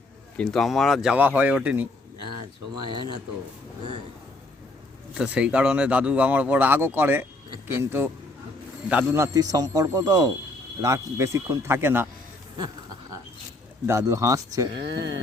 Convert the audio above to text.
কিন্তু আমার আর যাওয়া হয়ে ওঠেনি। হ্যাঁ, সময় হয় না তো। হ্যাঁ। তো সেই কারণে দাদু আমার উপর রাগও করে, কিন্তু দাদু নাতির সম্পর্ক তো রাগ বেশিক্ষণ থাকে না। দাদু হাসছে। হ্যাঁ।